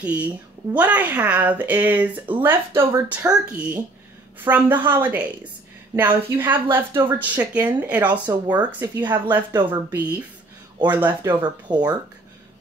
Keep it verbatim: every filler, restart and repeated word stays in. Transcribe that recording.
What I have is leftover turkey from the holidays. Now, if you have leftover chicken, it also works. If you have leftover beef or leftover pork.